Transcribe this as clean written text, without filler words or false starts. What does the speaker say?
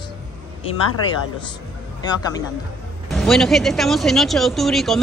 Y más regalos. Vamos caminando. Bueno, gente, estamos en 8 de octubre y